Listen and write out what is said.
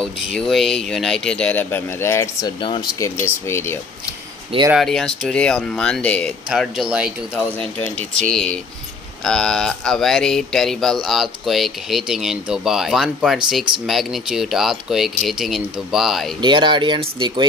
UAE, United Arab Emirates, so don't skip this video. Dear audience, today on Monday, 3rd July 2023, a very terrible earthquake hitting in Dubai. 1.6 magnitude earthquake hitting in Dubai. Dear audience, the quake